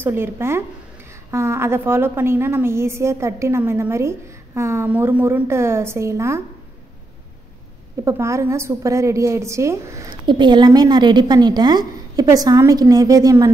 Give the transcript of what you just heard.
சொல்லியிருப்பேன். அதை ஃபாலோ பண்ணிங்கன்னா நம்ம ஈஸியாக தட்டி நம்ம இந்த மாதிரி மொறு மொறுன்ட்டு செய்யலாம். இப்போ பாருங்கள், சூப்பராக ரெடி ஆயிடுச்சு. இப்போ எல்லாமே நான் ரெடி பண்ணிட்டேன். இப்போ சாமிக்கு நைவேத்தியம்.